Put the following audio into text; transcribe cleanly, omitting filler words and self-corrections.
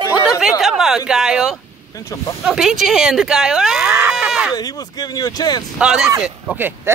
What the fuck? Come on, Kyle. Pinch him. Pinch your hand, Kyle. Ah! He was giving you a chance. Oh, that's it. Okay.